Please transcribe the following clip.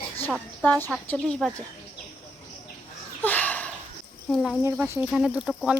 7:47 বাজে। লাইনের পাশে এখানে দুটো কল।